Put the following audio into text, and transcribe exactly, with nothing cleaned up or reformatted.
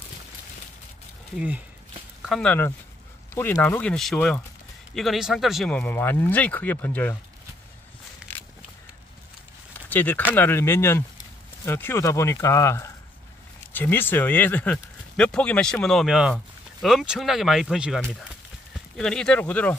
이 칸나는 뿌리 나누기는 쉬워요. 이건 이 상태로 심으면 완전히 크게 번져요. 저희들 칸나를 몇 년 키우다 보니까 재밌어요. 얘들 몇 포기만 심어 놓으면 엄청나게 많이 번식합니다. 이건 이대로 그대로.